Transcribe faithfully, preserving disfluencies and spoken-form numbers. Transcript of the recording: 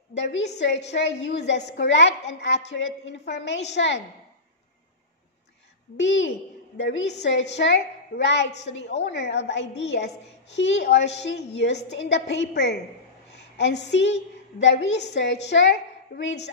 The researcher uses correct and accurate information. B. The researcher writes to the owner of ideas he or she used in the paper. And C. The researcher reads